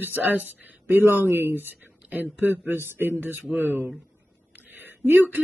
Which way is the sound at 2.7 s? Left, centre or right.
Right.